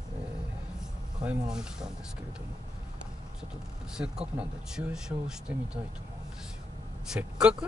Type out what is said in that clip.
買い物に来たんですけれども、ちょっとせっかくなんで注射をしてみたいと思うんですよ。せっかく？